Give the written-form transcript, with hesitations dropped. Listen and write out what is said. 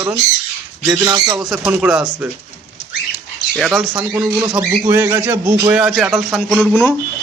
কারণ যেদিন আসবে অবশ্যই ফোন করে আসবে। অ্যাডাল্ট সানকনুরগুলো সব বুক হয়ে গেছে, বুক হয়ে আছে অ্যাডাল্ট সানকনুরগুলো।